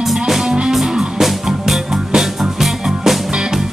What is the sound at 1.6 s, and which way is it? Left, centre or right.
Music, centre.